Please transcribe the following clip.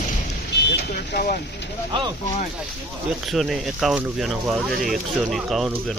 151. 151 રૂપિયાનો ભાવ છે, 151 રૂપિયાનો.